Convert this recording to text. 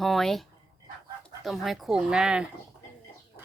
หอย ต้มหอยโข่งหน้า